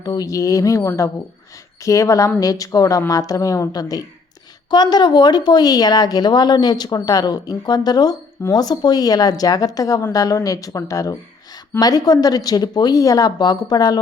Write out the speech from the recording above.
ఏమీ ఉండవు. కేవలం నేర్చుకోవడం మాత్రమే ఉంటుంది. కొందరు ఓడిపోయి ఎలా గెలవాలో నేర్చుకుంటారు. ఇంకొందరు మోసపోయి ఎలా జాగ్రత్తగా ఉండాలో నేర్చుకుంటారు. మరికొందరు చెడిపోయి ఎలా బాగుపడాలో.